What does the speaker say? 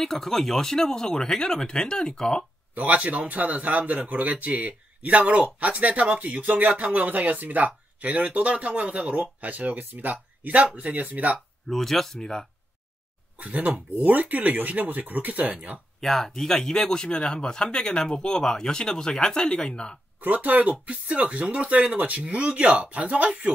그러니까 그건 여신의 보석으로 해결하면 된다니까. 너같이 넘쳐나는 사람들은 그러겠지. 이상으로 하츠네 탐험기 육성계와 탐구 영상이었습니다. 저희는 또 다른 탐구 영상으로 다시 찾아오겠습니다. 이상 루센이었습니다. 로지였습니다. 근데 넌 뭘 했길래 여신의 보석이 그렇게 쌓였냐? 야, 네가 250년에 한 번, 300년에 한 번 뽑아봐. 여신의 보석이 안 쌓일 리가 있나? 그렇다 해도 피스가 그 정도로 쌓여있는 건 직무유기야. 반성하십시오.